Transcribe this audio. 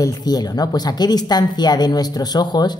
Del cielo, ¿no? Pues a qué distancia de nuestros ojos.